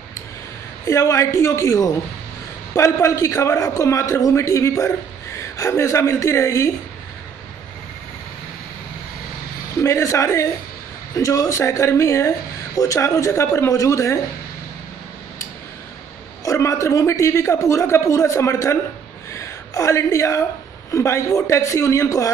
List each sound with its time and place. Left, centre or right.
0.8 s speech: left
9.8 s speech: left
16.4 s speech: left